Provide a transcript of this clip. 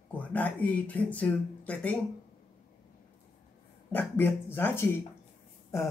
Của Đại Y Thiền Sư Tuệ Tĩnh. Đặc biệt giá trị ở.